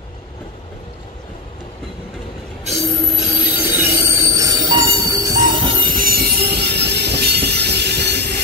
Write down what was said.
(no speech)